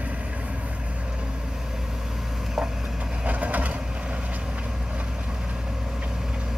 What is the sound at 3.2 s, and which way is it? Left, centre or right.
Crushing, right.